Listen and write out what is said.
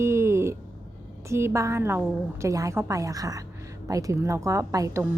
ที่บ้านเราจะย้ายเข้าไปอะค่ะ ไปถึงเราก็ไปตรง